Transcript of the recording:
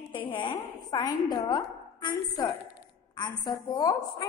देखते हैं find the answer. Answer को।